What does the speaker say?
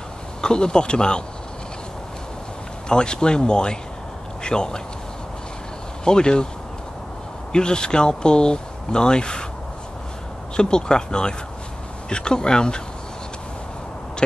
Cut the bottom out. I'll explain why shortly. What we do, use a scalpel, knife, simple craft knife, just cut round, take